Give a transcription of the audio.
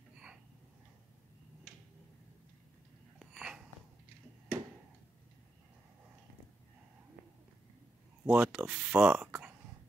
What the fuck?